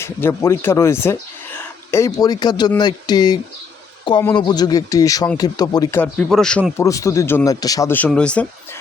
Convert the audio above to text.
যে পরীক্ষা রয়েছে, এই পরীক্ষার জন্য একটি কমন উপযোগী একটি সংক্ষিপ্ত পরীক্ষার প্রিপারেশন প্রস্তুতির জন্য একটা সাজেশন রয়েছে।